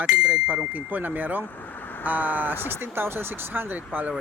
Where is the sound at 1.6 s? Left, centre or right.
Left.